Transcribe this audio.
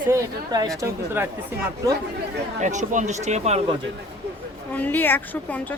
এটার প্রাইসটাও কিন্তু রাখতেছি মাত্র 150 টাকা পার গজে। অনলি 150।